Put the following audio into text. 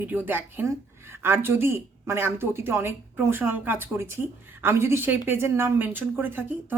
Video দেখেন, আর যদি মানে আমি তো অতীতে অনেক প্রমোশনাল কাজ করেছি, আমি যদি সেই পেজের নাম মেনশন করে থাকি।